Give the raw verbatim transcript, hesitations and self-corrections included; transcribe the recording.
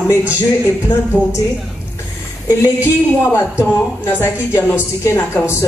Mais Dieu est plein de bonté. Eleki mwa batemps nazalaki diagnostiqué na cancer.